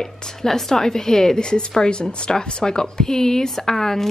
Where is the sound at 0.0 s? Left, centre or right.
Centre.